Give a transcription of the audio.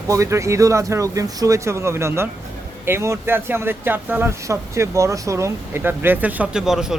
পবিত্র ঈদ উল আজহার অগ্রিম শুভেচ্ছা এবং অভিনন্দন। এই মুহূর্তে আছি আমাদের চারতলার সবচেয়ে বড় শোরুম, এটা ড্রেসের সবচেয়ে বড় শোরুম।